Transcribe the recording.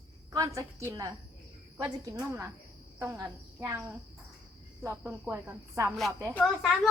ก่อนจะกินน่ะ ก่อนจะกินนมน่ะ ต้องย่างรอบต้นกล้วยก่อนสามรอบเด้ โอ้ สาม